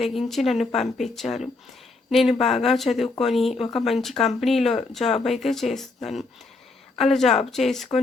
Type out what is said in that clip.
తెగించి నన్ను పంపించారు. నేను బాగా చదువుకొని ఒక మంచి కంపెనీలో జాబ్ అయితే చేస్తున్నాను. అలా జాబ్ చేసుకొని.